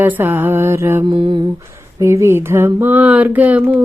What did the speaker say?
సారము వివిధ మార్గము.